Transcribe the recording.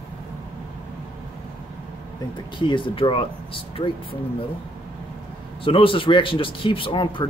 I think the key is to draw it straight from the middle. So notice this reaction just keeps on